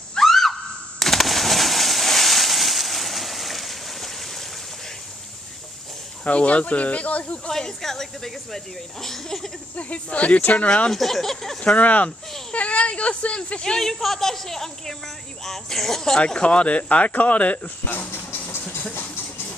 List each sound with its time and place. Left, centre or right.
0.2 s a sound: centre
6.2 s speech: left
7.4 s speech: centre
9.8 s speech: left
10.9 s speech: centre
11.6 s speech: left; by 16.2 s centre
16.2 s speech: left
17.9 s speech: left